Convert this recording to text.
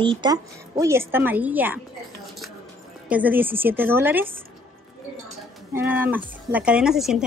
Uy, esta amarilla, que es de 17 dólares. Nada más. La cadena se siente